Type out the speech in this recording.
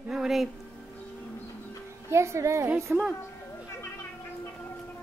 No, it ain't. Yes, it is. Okay, come on.